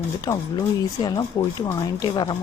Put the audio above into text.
வந்துட்டு அவ்வளோ ஈஸியாலாம் போயிட்டு வாங்கிட்டே வர.